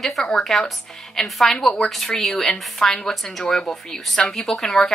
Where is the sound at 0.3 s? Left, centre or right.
Centre.